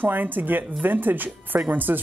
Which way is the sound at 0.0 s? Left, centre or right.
Right.